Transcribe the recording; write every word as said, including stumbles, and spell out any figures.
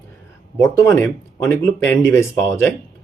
বর্তমানে অনেকগুলো pan device পাওয়া যায়।